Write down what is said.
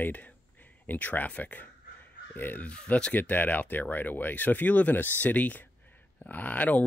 In traffic. Let's get that out there right away. So if you live in a city, I don't